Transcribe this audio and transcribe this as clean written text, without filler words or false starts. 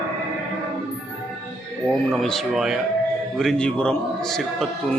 ஓம் நம சிவாய. விரிஞ்சிபுரம் சிற்பத்தூண்.